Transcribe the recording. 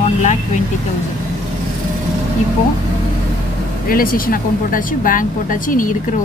1,20,000. இப்போது realisation account போட்டாச்சு, bank போட்டாச்சு. இனி இருக்கிற.